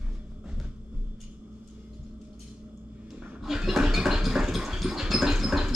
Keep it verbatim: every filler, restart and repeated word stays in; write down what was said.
(no speech)